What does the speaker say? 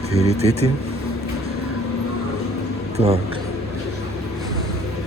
Тири-ти-ти. Так.